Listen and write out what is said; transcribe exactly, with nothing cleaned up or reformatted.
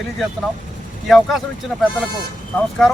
తెలియజేస్తున్నాం. ఈ అవకాశం ఇచ్చిన పెద్దలకు నమస్కారం.